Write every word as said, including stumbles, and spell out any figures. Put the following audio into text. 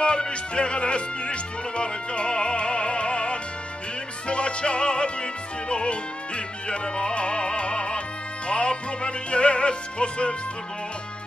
Միշտ եղել ես միշտ դու վարկան, իմ սևաչար դու իմ սիրուն, իմ Երևան, ապրում եմ ես քո սև սրտով։